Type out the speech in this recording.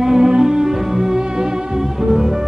(no speech)